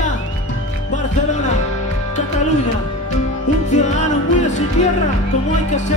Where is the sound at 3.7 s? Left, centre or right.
Centre.